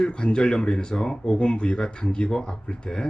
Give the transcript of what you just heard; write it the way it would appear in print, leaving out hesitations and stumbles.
관절염으로 인해서 오금 부위가 당기고 아플 때.